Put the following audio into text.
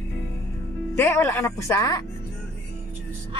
Te, wala ka na pusa?